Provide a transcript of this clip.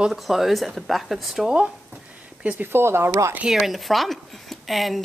All the clothes at the back of the store, because before they were right here in the front, and